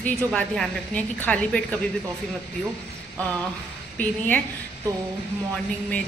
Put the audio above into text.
दूसरी जो बात ध्यान रखनी है कि खाली पेट कभी भी कॉफ़ी मत पियो। पीनी है तो मॉर्निंग में।